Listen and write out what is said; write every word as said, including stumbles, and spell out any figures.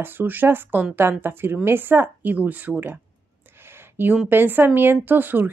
Suyas con tanta firmeza y dulzura. Y un pensamiento surgió.